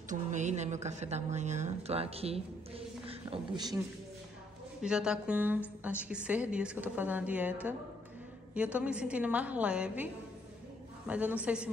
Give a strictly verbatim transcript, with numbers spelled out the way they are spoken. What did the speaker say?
Tomei, né, meu café da manhã, tô aqui, o buchinho já tá com, acho que seis dias que eu tô fazendo a dieta. E eu tô me sentindo mais leve, mas eu não sei se